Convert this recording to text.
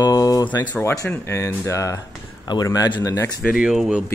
So thanks for watching, and I would imagine the next video will be.